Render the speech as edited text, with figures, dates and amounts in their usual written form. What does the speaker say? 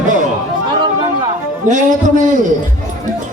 এ তুমি।